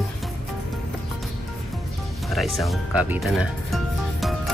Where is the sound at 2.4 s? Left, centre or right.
Centre.